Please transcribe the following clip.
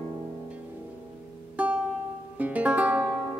(no speech)